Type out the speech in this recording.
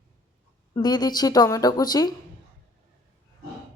দিয়ে দিচ্ছি টমেটো কুচি।